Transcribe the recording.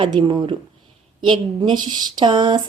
13. ಯಜ್ಞಶಿಷ್ಟಾ.